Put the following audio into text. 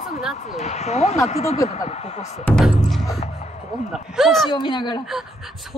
すぐ夏。そう、女口説くやったら多分ここっすよ。女。星を見ながら。